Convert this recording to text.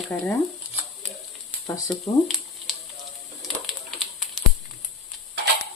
జీలకర్ర, పసుపు.